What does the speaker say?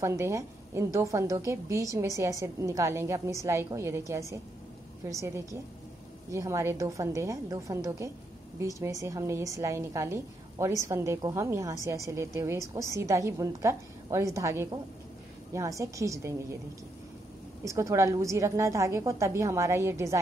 फंदे हैं, इन दो फंदों के बीच में से ऐसे निकालेंगे अपनी सिलाई को। ये देखिए ऐसे, फिर से देखिए, ये हमारे दो फंदे हैं, दो फंदों के बीच में से हमने ये सिलाई निकाली और इस फंदे को हम यहाँ से ऐसे लेते हुए इसको सीधा ही बुनकर और इस धागे को यहाँ से खींच देंगे। ये देखिए, इसको थोड़ा लूज ही रखना है धागे को, तभी हमारा ये डिज़ाइन।